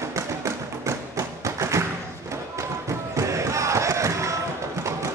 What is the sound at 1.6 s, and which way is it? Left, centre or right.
Thump, right.